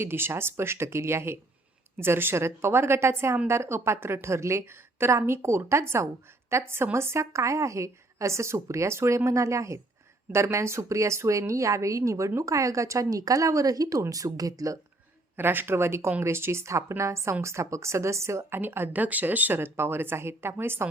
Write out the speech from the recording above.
दिशा स्पष्ट केली आहे. जर शरद पवार गटाचे आमदार अपात्र ठरले तर आम्ही कोर्टात जाऊ, त्यात समस्या काय आहे, असं सुप्रिया सुळे म्हणाले आहेत. दरम्यान सुप्रिया सुळेंनी यावेळी निवडणूक आयोगाच्या निकालावरही तोंडसुख घेतलं. राष्ट्रवादी काँग्रेसची स्थापना, संस्थापक सदस्य आणि अध्यक्ष शरद पवारच आहेत, त्यामुळे.